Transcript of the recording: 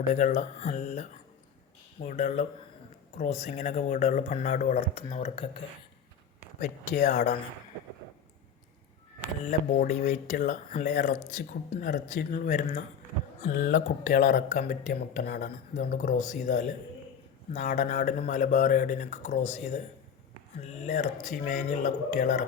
വീടുകളിൽ നല്ല വീടുകളിൽ ക്രോസിങ്ങിനൊക്കെ വീടുകളിൽ പെണ്ണാട് വളർത്തുന്നവർക്കൊക്കെ പറ്റിയ ആടാണ്. നല്ല ബോഡി വെയ്റ്റുള്ള നല്ല ഇറച്ചി വരുന്ന നല്ല കുട്ടികളെ ഇറക്കാൻ പറ്റിയ മുട്ടനാടാണ്. ഇതുകൊണ്ട് ക്രോസ് ചെയ്താൽ നാടനാടിനും മലബാർ ആടിനൊക്കെ ക്രോസ് ചെയ്ത് നല്ല ഇറച്ചി മേനിയുള്ള കുട്ടികളെ ഇറക്കാം.